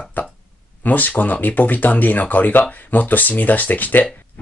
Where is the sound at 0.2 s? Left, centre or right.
Left.